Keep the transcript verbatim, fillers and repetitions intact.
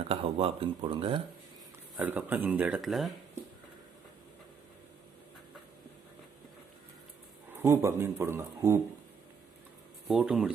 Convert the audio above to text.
ஹவ்வா அப்படின்னு போடுங்க. அதுக்கப்புறம் இந்த இடத்துல ஹூப் அப்படின்னு போடுங்க. ஹூப் போட்டு முடிச்சு.